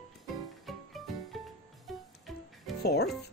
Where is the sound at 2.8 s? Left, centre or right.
Left.